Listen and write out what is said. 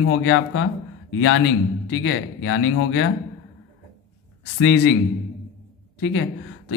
हो गया आपका, यानिंग, ठीक है, यानिंग हो गया, स्नीजिंग, ठीक है। तो।